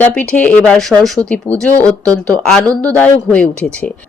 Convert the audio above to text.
বিদ্যাপীঠে এবার সরস্বতী পুজো অত্যন্ত আনন্দদায়ক হয়ে উঠেছে।